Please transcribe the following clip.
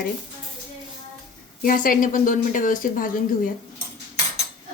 ह्या साईडने पण 2 मिनटं व्यवस्थित भाजून घेऊयात.